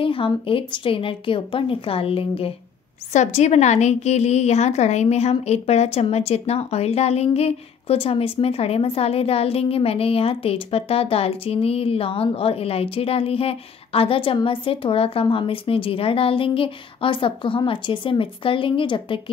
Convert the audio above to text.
हम एक स्ट्रेनर के ऊपर निकाल लेंगे। सब्जी बनाने के लिए यहाँ कढ़ाई में हम एक बड़ा चम्मच जितना ऑयल डालेंगे। कुछ हम इसमें खड़े मसाले डाल देंगे। मैंने यहाँ तेज़पत्ता, दालचीनी, लौंग और इलायची डाली है। आधा चम्मच से थोड़ा कम हम इसमें जीरा डाल देंगे और सबको हम अच्छे से मिक्स कर लेंगे जब तक कि।